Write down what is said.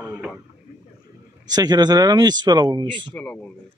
Sakrasalar ham hech balo bo'lmaydi. Hech balo bo'lmaydi.